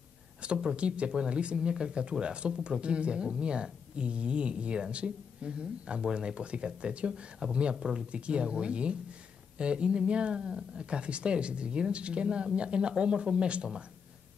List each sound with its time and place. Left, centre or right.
0.4 s speech: right
7.7 s speech: centre
8.1 s speech: right